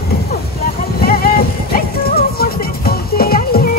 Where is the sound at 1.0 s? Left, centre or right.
Left.